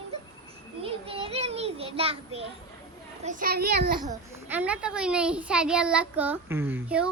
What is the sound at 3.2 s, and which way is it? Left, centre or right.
Speech, right.